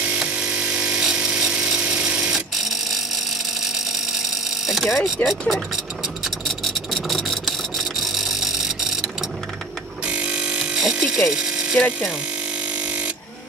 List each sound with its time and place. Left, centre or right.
0.4 s tools: centre
2.3 s alarm clock: centre
4.6 s mechanisms: centre
6.2 s a sound: centre
10.0 s a sound: right
10.8 s electric shaver: centre